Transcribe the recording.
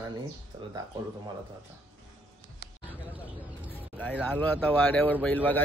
आणि चला दाखवलो तुम्हाला तो आता. काय आलो आता वाड्यावर बैल बघा.